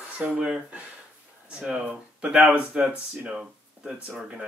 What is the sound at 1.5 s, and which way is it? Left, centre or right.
Speech, centre.